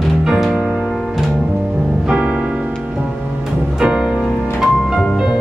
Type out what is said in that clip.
(no speech)